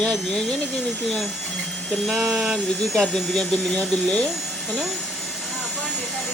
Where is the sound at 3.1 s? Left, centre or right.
Centre.